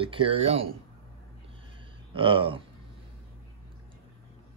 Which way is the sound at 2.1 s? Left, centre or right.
Centre.